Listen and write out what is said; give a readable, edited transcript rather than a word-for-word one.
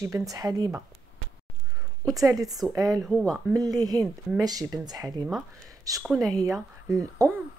بنت حليمة. وثالث سؤال هو ملي هند ماشي بنت حليمة، شكون هي الأم؟